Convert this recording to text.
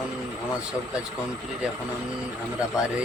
আমার সব কাজ কমপ্লিট, এখন আমরা বার হয়ে।